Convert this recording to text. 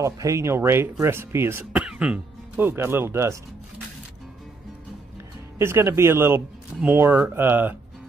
Jalapeno recipe is, oh, got a little dust. It's going to be a little more